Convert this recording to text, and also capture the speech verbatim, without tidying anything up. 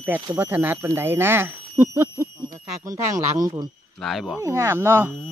แปดก็บ่ถนัดปานใดนะ ก็คักมันทางหลังพุ่น หลายบ่ งามเนาะ